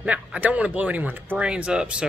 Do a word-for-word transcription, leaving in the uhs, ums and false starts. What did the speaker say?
Now, I don't want to blow anyone's brains up, so